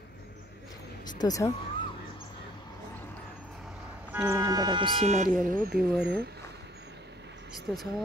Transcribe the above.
यस्तो छ यहाँबाटको सिनरीहरू, भ्यूहरू यस्तो छ।